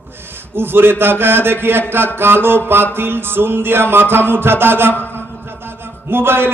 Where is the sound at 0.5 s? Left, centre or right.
Right.